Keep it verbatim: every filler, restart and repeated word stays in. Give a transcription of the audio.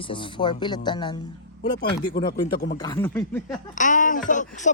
This is four. Pila tanan. Wala pa, hindi ko na kwenta kung magkano yun. Ah, so, so.